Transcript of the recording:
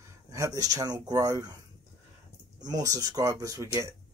Help this channel grow. The more subscribers we get,